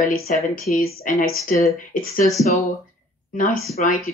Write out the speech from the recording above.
Early 70s, and it's still so nice, right? You